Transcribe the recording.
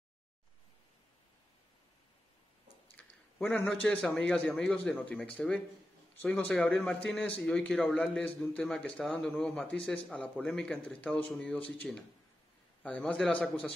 Buenas noches, amigas y amigos de Notimex TV. Soy José Gabriel Martínez y hoy quiero hablarles de un tema que está dando nuevos matices a la polémica entre Estados Unidos y China. Además de las acusaciones